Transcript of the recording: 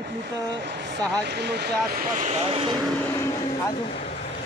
तर 6 किलोच्या आसपास साईज अजून.